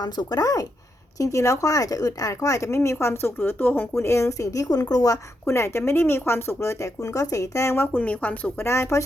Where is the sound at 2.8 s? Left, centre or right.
Left.